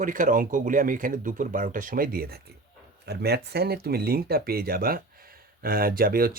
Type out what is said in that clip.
পরীক্ষার অঙ্কগুলি আমি এখানে দুপুর 12টার সময় দিয়ে থাকি। আর ম্যাথসাইনের তুমি লিঙ্কটা পেয়ে যাবে হচ্ছে।